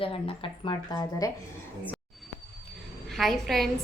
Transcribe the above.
ಹಣ್ಣನ್ನ ಕಟ್ ಮಾಡ್ತಾ ಇದ್ದಾರೆ. Hi friends.